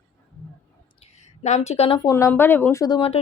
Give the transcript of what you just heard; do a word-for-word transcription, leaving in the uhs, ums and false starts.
নাম, ঠিকানা, phone number এবং শুধুমাত্র।